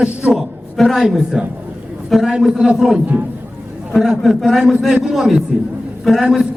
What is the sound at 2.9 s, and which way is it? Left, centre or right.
Speech, right.